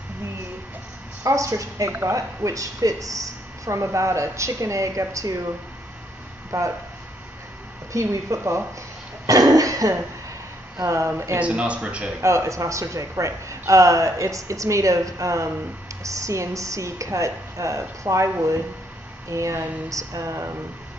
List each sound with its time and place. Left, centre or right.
1.2 s a woman's voice: right
1.9 s speech: right
2.1 s a woman's voice: right
3.8 s speech: right
6.5 s a woman's voice: right
7.9 s speech: right
9.2 s cough: right
10.8 s speech: right
11.3 s speech: centre
12.2 s speech: right
19.3 s speech: right